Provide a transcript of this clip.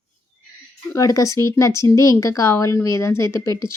వాడికి ఆ స్వీట్ నచ్చింది, ఇంకా కావాలని వేదాన్స్ అయితే.